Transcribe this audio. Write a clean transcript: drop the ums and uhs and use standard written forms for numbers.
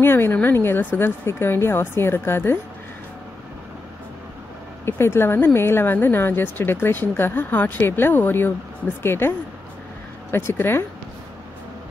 கம்மியாக வேணும்னா நீங்கள் இதில் சுகர் சேர்க்க வேண்டிய அவசியம் இருக்காது. இப்போ இதில் வந்து மேலே வந்து நான் ஜஸ்ட் டெக்கரேஷனுக்காக ஹார்ட் ஷேப்பில் ஓரியோ பிஸ்கெட்டை வச்சுக்கிறேன்.